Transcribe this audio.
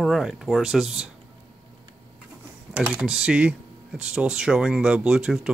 Alright, where it says, as you can see, it's still showing the Bluetooth.